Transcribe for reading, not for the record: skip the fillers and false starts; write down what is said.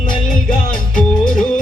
നൽകാൻ പോരൂ.